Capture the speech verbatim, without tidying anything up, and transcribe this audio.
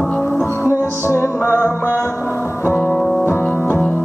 In my mind.